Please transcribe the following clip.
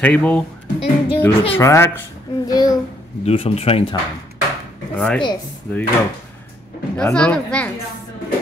Table, and do the tracks, and do some train time. All right, this? There you go. Those are the vents.